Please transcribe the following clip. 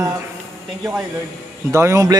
Thank you kay Lord. Ang dami mong.